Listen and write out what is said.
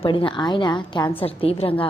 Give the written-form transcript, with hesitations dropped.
పడిన ఆయన క్యాన్సర్ తీవ్రంగా.